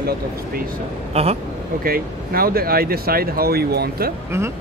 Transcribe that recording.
A lot of space. Okay, now I decide how you want.